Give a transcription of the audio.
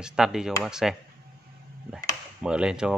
Tắt đi cho các bác xem. Đây, mở lên cho.